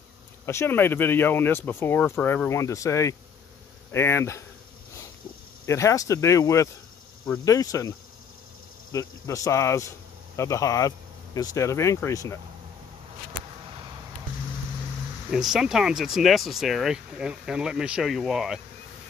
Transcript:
I should have made a video on this before for everyone to see, and it has to do with reducing the size of the hive instead of increasing it. And sometimes it's necessary, and let me show you why.